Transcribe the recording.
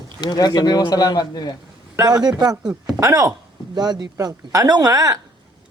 Kaya sabihin mo salamat, Julia. Daddy Frankie. Ano? Daddy Frankie. Ano nga?